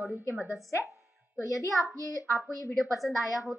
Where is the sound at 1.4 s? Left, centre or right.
Left.